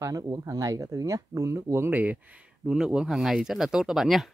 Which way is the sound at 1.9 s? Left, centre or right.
Right.